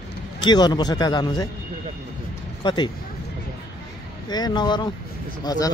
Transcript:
के गर्नुपर्छ त्यहाँ जानु चाहिँ? कति? ए नगरौँ। 1000।